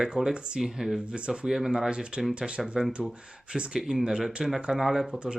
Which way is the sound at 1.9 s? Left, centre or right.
Right.